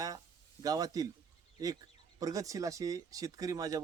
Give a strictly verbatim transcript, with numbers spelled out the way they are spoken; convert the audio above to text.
गावातील एक प्रगतशील असे शेतकरी माझ्या.